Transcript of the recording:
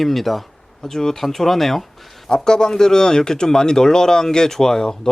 입니다. 아주 단촐하네요. 앞가방들은 이렇게 좀 많이 널널한 게 좋아요.